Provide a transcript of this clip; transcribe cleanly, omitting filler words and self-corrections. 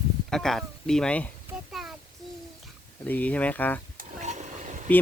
อากาศดีไหม กระตาดี ดีใช่ไหมคะ ปี